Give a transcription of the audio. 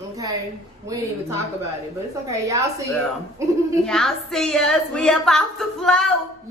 Okay, we didn't even talk about it, but it's okay. Y'all see it. Y'all see us. We up off the floor.